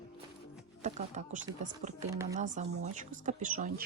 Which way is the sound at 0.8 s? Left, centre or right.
Right.